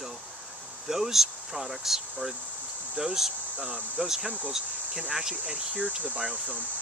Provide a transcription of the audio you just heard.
Those products or those chemicals can actually adhere to the biofilm.